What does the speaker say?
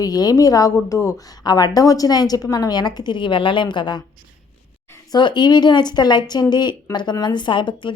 ఏమీ రాకూడదు. అవి అడ్డం వచ్చినాయని చెప్పి మనం వెనక్కి తిరిగి వెళ్ళలేం కదా. సో ఈ వీడియో నచ్చితే లైక్ చేయండి, మరి కొంతమంది సాయి భక్తులకు.